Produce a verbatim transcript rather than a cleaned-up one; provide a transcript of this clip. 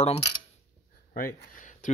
Them, right? Through.